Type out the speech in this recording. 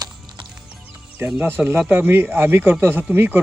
त्यांना सल्ला तर आम्ही करतो असं तुम्ही करू.